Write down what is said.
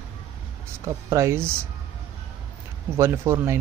इसका प्राइस 1499।